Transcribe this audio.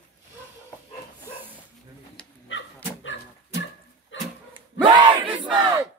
Merry Christmas!